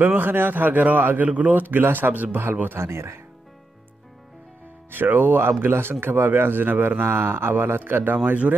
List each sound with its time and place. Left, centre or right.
0.0 s a man's voice: right
2.8 s speech: right
4.9 s a man's voice: right